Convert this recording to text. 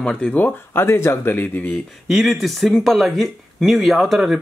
ಮಾಡ್ತಿದ್ವೋ ಅದೇ ಜಾಗದಲ್ಲಿ ಇದ್ದೀವಿ. ಈ ರೀತಿ ಸಿಂಪಲ್ ಆಗಿ ನೀವು ಯಾವ ಥರ.